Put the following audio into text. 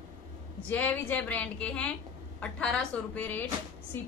जय विजय ब्रांड के हैं, 1800 रुपये रेट।